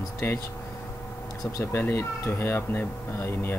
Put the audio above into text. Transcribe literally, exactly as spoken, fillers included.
Stage. सबसे पहले जो है आपने यानी।